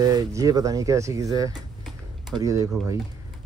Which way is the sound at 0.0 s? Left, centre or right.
Centre.